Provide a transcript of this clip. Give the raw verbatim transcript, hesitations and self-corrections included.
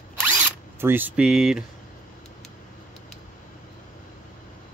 Three speed.